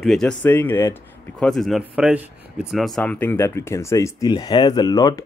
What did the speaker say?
We are just saying that because it's not fresh, it's not something that we can say still has a lot.